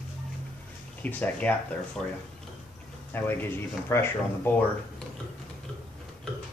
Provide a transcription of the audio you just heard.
Keeps that gap there for you. That way it gives you even pressure on the board.